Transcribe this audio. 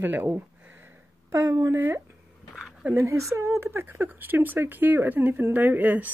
A little bow on it. And then his, oh, the back of the costume's so cute. I didn't even notice.